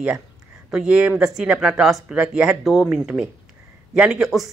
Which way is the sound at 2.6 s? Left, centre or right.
Centre.